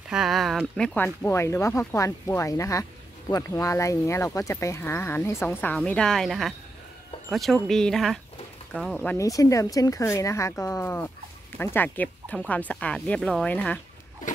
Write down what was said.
ถ้าแม่ควานป่วยหรือว่าพ่อควานป่วยนะคะ ปวดหัวอะไรอย่างเงี้ยเราก็จะไปหาอาหารให้สองสาวไม่ได้นะคะ ก็โชคดีนะคะ ก็วันนี้เช่นเดิมเช่นเคยนะคะ ก็หลังจากเก็บทำความสะอาดเรียบร้อยนะคะ